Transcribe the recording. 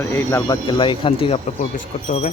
এই লালবাগ কেল্লা এখান থেকে আপনার প্রবেশ করতে হবে।